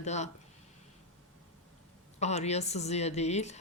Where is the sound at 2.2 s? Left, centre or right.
Centre.